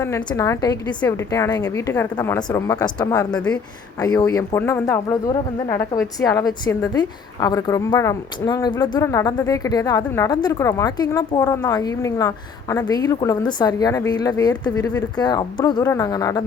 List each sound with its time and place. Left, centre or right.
0.0 s speech: centre
3.3 s speech: centre
4.0 s speech: centre